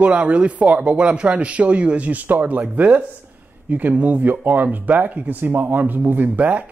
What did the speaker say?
Go down really far, but what I'm trying to show you is you start like this. You can move your arms back. You can see my arms moving back.